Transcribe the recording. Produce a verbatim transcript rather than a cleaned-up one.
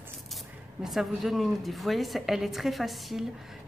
Mais ça vous donne une idée. Vous voyez, elle est très facile.